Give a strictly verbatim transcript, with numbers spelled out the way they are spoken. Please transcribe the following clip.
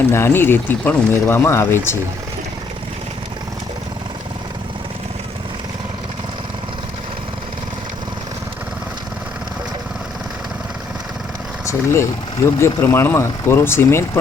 નાની રેતી પણ ઉમેરવામાં આવે છે. છેલ્લે યોગ્ય પ્રમાણમાં કોરો સિમેન્ટ પણ.